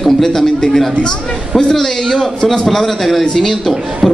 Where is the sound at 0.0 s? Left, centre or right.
Centre.